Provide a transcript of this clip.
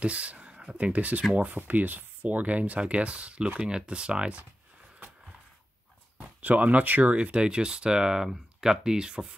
I think this is more for PS4 games, I guess, looking at the size. So I'm not sure if they just got these for